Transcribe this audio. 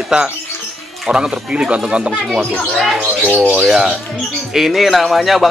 Kita orangnya terpilih, ganteng-ganteng semua tuh. Oh ya. Ini namanya Bang.